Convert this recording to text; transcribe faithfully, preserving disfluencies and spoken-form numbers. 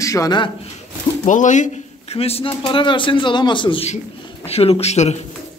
Yani ha. Vallahi kümesinden para verseniz alamazsınız şu, şöyle kuşları.